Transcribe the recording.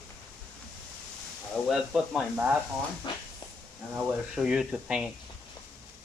I will put my mat on and I will show you to paint.